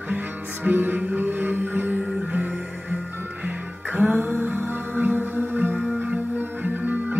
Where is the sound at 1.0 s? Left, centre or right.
Right.